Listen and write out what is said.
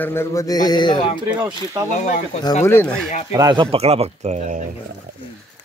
नर्मदे. हा, बोले ना. अरे, असं पकडा फक्त.